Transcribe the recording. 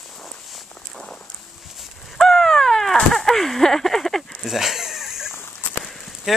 Is that?